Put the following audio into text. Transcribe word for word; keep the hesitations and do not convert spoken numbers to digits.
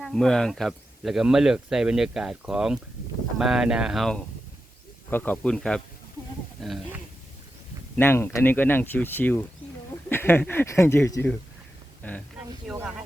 เมืองครับ แล้วก็มาเลือกใส่บรรยากาศของ มานาเฮา ก็ขอบคุณครับ อ่า นั่งคันนี้ก็นั่งชิวๆ นั่งชิวๆอ่า นั่งชิวค่ะ